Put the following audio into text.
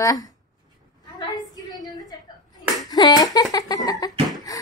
ᱟᱨ ᱟᱭᱤᱥᱠᱨᱤᱢ ᱡᱚᱢ ᱫᱚ ᱪᱮᱫ? ᱦᱮᱸ᱾